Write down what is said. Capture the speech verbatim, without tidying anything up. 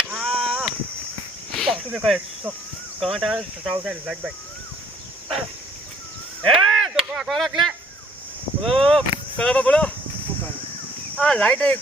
આ તું કહે કરંટ આવે, ચાલુ થાય લાઈટ બાઈટ. હે તો કો રાખ લે. બોલો કલાબા, બોલો. આ લાઈટ.